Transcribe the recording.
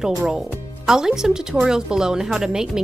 Roll. I'll link some tutorials below on how to make